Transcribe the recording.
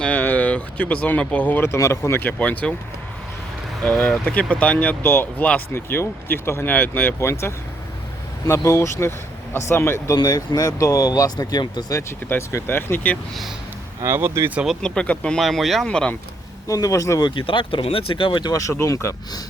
Хотів би з вами поговорити на рахунок японців. Таке питання до власників, ті, хто ганяють на японцях, на беушних, а саме до них, не до власників МТЗ чи китайської техніки. От дивіться, от, наприклад, ми маємо Янмара, ну неважливо, який трактор, мене цікавить ваша думка.